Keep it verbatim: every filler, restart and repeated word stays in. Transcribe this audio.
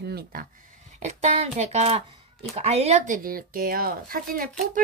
됩니다. 일단 제가 이거 알려드릴게요. 사진을 뽑을